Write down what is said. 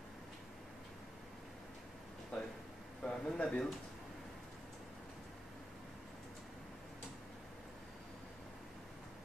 طيب، فعملنا build.